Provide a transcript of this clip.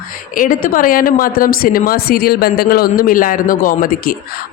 എടുത്തു പറയാനും മാത്രം സിനിമാ സീരിയൽ ബന്ധങ്ങളൊന്നുമില്ലായിരുന്നു ഗോമതിക്ക്.